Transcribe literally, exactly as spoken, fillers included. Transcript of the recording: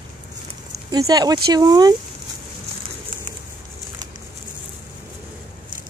Is that what you want?